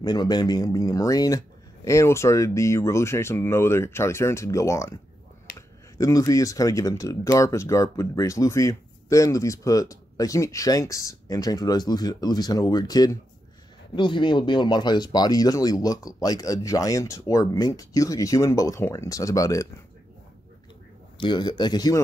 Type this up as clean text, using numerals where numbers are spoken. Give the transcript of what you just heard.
Made him abandon being a Marine, and will started the revolutionary so no other child experiments could go on. Then Luffy is kind of given to Garp, as Garp would raise Luffy. Then Luffy's put, like, he meets Shanks, and Shanks realizes Luffy's kind of a weird kid. And Luffy being able to modify his body, he doesn't really look like a giant or a mink. He looks like a human, but with horns. That's about it. Like a human.